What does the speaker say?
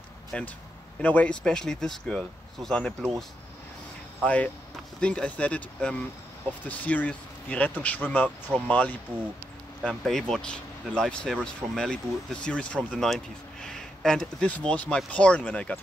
And in a way, especially this girl, Susanne Bloß. I think I said it of the series Die Rettungsschwimmer from Malibu, Baywatch, the Lifesavers from Malibu, the series from the 90s. And this was my porn when I got